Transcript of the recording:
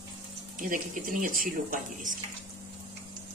ये देखिए कितनी अच्छी लुक आई है इसकी।